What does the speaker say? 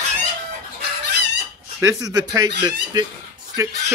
This is the tape that sticks to